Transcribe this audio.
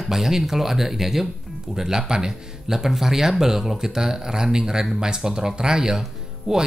Bayangin kalau ada ini aja udah 8 ya, 8 variabel kalau kita running randomized control trial, wah.